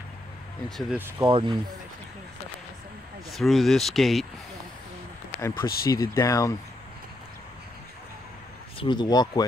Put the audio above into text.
Into this garden through this gate and proceeded down through the walkway.